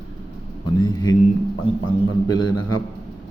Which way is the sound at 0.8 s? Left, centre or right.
Centre.